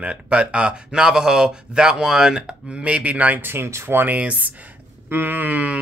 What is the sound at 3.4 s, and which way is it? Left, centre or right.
Speech, right.